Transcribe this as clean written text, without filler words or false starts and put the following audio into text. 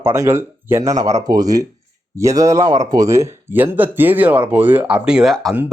படங்கள் என்னென்ன வரப்போகுது, எதெல்லாம் வரப்போகுது, எந்த தேதியில் வரப்போகுது அப்படிங்கிற அந்த